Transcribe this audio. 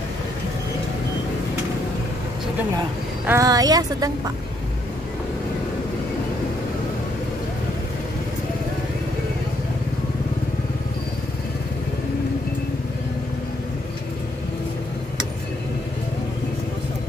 Sedang ya? Iya, sedang, Pak.